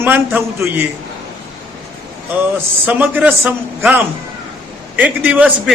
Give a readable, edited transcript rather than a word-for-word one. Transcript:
નિર્માણ થવું જોઈએ. સમગ્ર ગામ એક દિવસ.